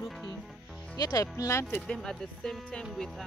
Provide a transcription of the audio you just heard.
Looking. Yet I planted them at the same time with